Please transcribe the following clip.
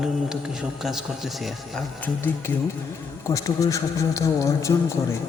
মতো কী সব কাজ করতেছে। আর যদি কেউ কষ্ট করে সফলতা অর্জন করে।